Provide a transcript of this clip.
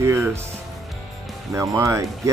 Now my